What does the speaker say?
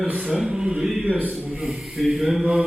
Sen ona göre gidersin hocam. Tehlikeler daha.